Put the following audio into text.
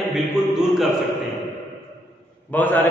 बिल्कुल दूर कर सकते हैं। बहुत सारे।